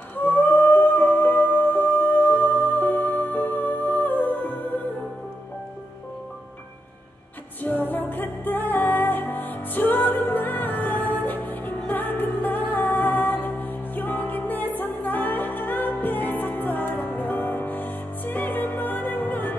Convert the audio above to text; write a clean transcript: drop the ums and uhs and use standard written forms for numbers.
어쩌면 그때 조금만 이만큼만 용기 내서 널 앞에 섰더라면 지금 모든 건.